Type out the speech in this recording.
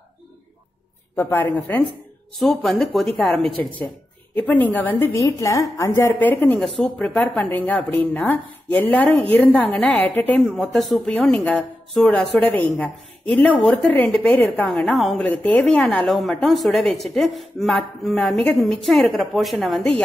இப்ப பாருங்க friends, soup வந்து கொதிக்க ஆரம்பிச்சிடுச்சு. இப்ப நீங்க வந்து வீட்டுல 5-6 பேருக்கு நீங்க சூப் ப்ரிப்பேர் பண்றீங்க அப்படின்னா எல்லாரும் இருந்தாங்கன்னா at a time மொத்த சூப்பையும் நீங்க சுட வைங்க. இல்ல ஒருத்தர் 2 பேர் இருக்காங்கன்னா அவங்களுக்கு தேவையான அளவு மட்டும் சுட வச்சுட்டு மிக மிச்சம் இருக்கிற போர்ஷனை வந்து